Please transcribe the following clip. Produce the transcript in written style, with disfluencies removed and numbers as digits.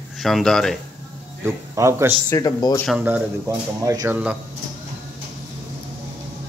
शानदार है। आपका सेटअप बहुत शानदार है दुकान का, माशाअल्लाह।